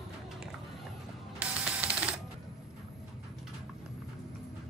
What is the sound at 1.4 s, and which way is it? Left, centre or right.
Music, centre.